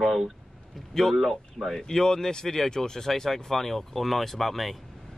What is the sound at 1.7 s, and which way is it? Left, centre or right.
Speech, centre.